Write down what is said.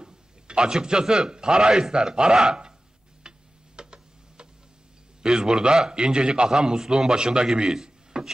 Açıkçası para ister, para! Biz burada incecik akan musluğun başında gibiyiz.